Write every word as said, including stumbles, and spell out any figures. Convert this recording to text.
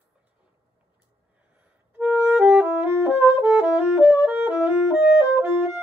(no speech)